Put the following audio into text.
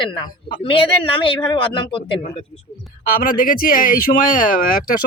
না, মেয়েদের নামে এইভাবে বদনাম করতেন না। আমরা দেখেছি এই সময় একটা।